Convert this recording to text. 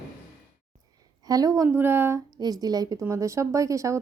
Hello বন্ধুরা, HD লাইফে তোমাদের সবাইকে স্বাগত।